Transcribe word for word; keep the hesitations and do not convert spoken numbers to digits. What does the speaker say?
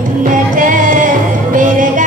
බේරගන්න.